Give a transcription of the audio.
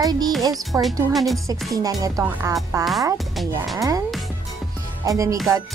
RD is for 269 itong apat. Ayan. And then we got